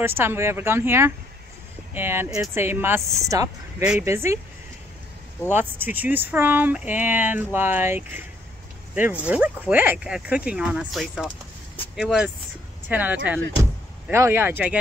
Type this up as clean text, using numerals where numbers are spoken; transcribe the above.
First time we ever gone here, and it's a must stop. Very busy, lots to choose from, and like they're really quick at cooking, honestly. So it was 10 out of 10. Oh yeah, gigantic.